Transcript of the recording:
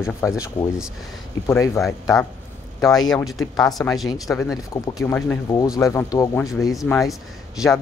Já faz as coisas e por aí vai, tá? Então aí é onde passa mais gente, tá vendo? Ele ficou um pouquinho mais nervoso, levantou algumas vezes, mas já.